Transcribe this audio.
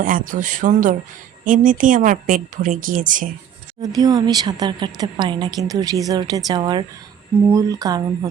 এত সুন্দর, এমনিতেই আমার পেট ভরে গিয়েছে। যদিও আমি সাঁতার কাটতে পারি না, কিন্তু রিসোর্টে যাওয়ার মূল কারণ।